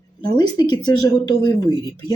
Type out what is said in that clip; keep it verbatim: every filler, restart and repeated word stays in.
Налисники – це вже готовий виріб. Я